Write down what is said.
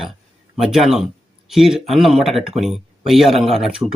మధ్యాహ్నం హీర్ అన్నం మూట కట్టుకుని వయ్యారంగా నడుచుకుంటూ.